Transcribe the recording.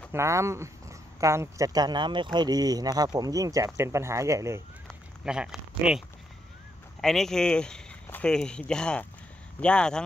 น้ำการจัดการน้ำไม่ค่อยดีนะครับผมยิ่งจะเป็นปัญหาใหญ่เลย นะฮะนี่ ไอ้นี่คือหญ้าทั้ง